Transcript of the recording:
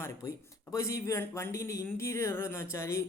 മാറിപ്പോയി. അപ്പോൾ ഈ വണ്ടീന്റെ ഇൻറ്റീരിയർ എന്ന് വെച്ചാൽ